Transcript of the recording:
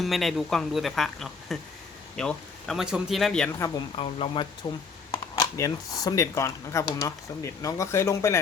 ไม่ได้ดูกล้องดูแต่พระเนาะ เดี๋ยวเรามาชมทีละเหรียญครับผมเอาเรามาชม เหรียญสมเด็จก่อนนะครับผมเนาะสมเด็จน้องก็เคยลงไปหลาย